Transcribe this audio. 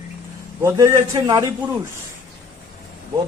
বদলে যাচ্ছে নারী পুরুষ।